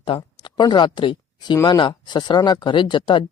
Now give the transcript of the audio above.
હતા. પણ રાત્રે સીમાના સસરાના ઘરે જતા.